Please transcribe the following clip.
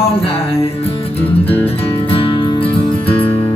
All night.